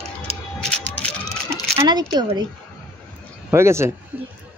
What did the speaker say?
আনা দেখতে পারি। হয়ে গেছে।